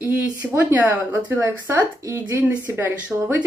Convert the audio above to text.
И сегодня отвела их в сад и день на себя решила выделить.